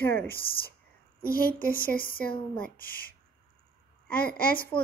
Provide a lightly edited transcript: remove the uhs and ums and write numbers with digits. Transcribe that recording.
Cursed. We hate this show so much. As for